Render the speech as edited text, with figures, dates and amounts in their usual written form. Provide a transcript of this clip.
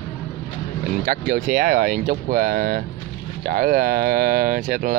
Mình cất vô xe rồi chút chở xe.